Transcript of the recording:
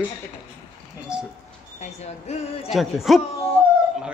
最初はグーじゃんけんほっ。